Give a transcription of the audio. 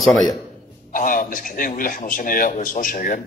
Xanuunsanaya. Haa, maskaxiyan wiil xanuunsanaya way soo sheegeen.